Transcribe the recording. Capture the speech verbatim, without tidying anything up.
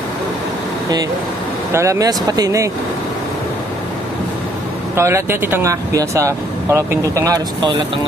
Nih, dalamnya seperti ini. Toiletnya di tengah biasa. Kalau pintu tengah harus toilet tengah.